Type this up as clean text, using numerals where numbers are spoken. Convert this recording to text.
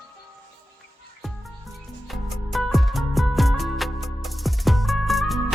(no speech)